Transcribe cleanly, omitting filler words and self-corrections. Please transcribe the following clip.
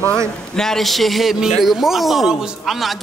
Now this shit hit me. Nigga, move. I thought I was. I'm not.